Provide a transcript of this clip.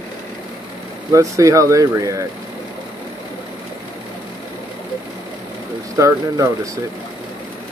Let's see how they react. They're starting to notice it.